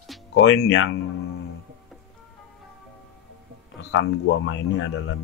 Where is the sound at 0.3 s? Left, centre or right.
Left.